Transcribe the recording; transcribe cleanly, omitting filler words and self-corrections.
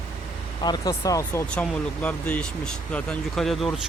Arka sağ sol çamurluklar değişmiş. Zaten yukarıya doğru.